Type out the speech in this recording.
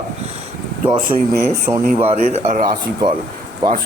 10ই মে শনিবারের রাশিফল।